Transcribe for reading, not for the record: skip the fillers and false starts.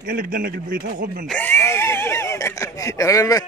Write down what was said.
قال لك دنك البيت خذ منه. يعني.